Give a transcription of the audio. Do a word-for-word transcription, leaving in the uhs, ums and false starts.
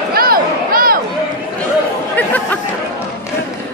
Go! Go!